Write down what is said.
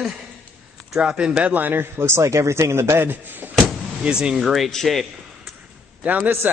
Drop in bed liner. Looks like everything in the bed is in great shape. Down this side.